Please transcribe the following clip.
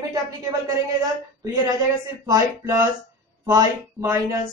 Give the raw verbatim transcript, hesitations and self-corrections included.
Limit applicable करेंगे इधर तो ये रह जाएगा सिर्फ five plus five minus.